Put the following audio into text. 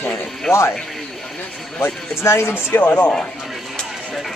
Mechanic. Why? Like, it's not even skill at all.